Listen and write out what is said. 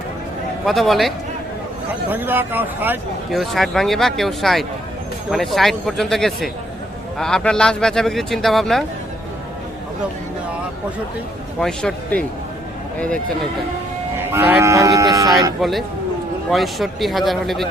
কত বলে? কেউ 60 ভাঙিবা, কেউ 60, মানে 60 পর্যন্ত গেছে। আপনার লাস্ট বেচা বিক্রির চিন্তা ভাবনা? 65। 65। এই দেখছেন, এটা 60 ভাঙিতে 60 বলে, 65,000 হলে।